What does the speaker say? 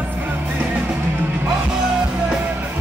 Smrti. Ovo je vreme.